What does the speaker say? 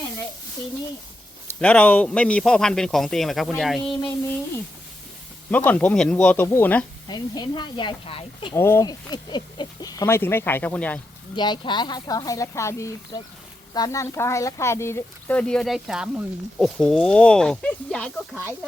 แหละปีนี้ แล้วเราไม่มีพ่อพันธุ์เป็นของตัวเองเหรอครับคุณยาย ไม่มีไม่มี เมื่อก่อนผมเห็นวัวตัวผู้นะ เห็นเห็นฮะยายขาย โอ้ทำไมถึงได้ขายครับคุณยาย ยายขายให้เขาให้ราคาดี ตอนนั้นเขาให้ราคาดีตัวเดียวได้30,000 โอ้โห ยายก็ขายเล